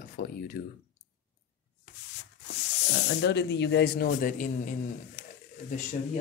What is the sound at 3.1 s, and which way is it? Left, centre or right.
Speech, left.